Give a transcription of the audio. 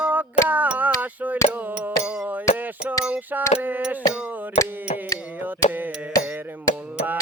প্রকাশ হইল এ সংসারে শরীয়তের মোল্লা।